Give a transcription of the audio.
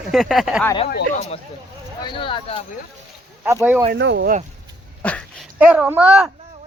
આ રે બોકા મસ્ત. આ ભાઈ ઓયનો હો. એ રોમા.